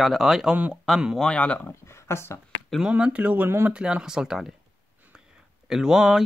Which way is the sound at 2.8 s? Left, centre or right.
Centre.